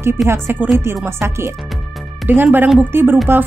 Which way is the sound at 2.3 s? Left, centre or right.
Right.